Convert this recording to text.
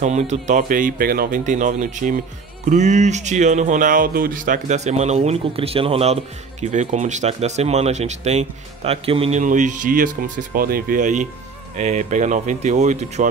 Muito top aí, pega 99 no time. Cristiano Ronaldo, destaque da semana, o único Cristiano Ronaldo que veio como destaque da semana. A gente tem, tá aqui o menino Luiz Dias, como vocês podem ver aí, pega 98,